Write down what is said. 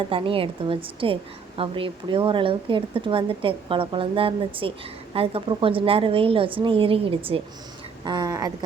தனியாக எடுத்து வச்சுட்டு அப்புறம் எப்படியோ ஓரளவுக்கு எடுத்துகிட்டு வந்துட்டேன். கொல கொலன்னு தான் இருந்துச்சு. அதுக்கப்புறம் கொஞ்சம் நேரம் வெயிலில் வச்சோன்னா இறுகிடுச்சு. அதுக்கு.